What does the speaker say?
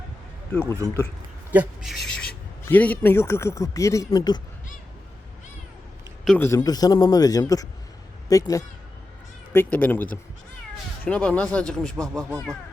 Dur kuzum dur. Gel. Piş, piş, piş, piş. Bir yere gitme. Yok yok yok yok. Bir yere gitme dur. Dur kızım dur. Sana mama vereceğim dur. Bekle. Bekle benim kızım. Şuna bak nasıl acıkmış, bak bak bak bak.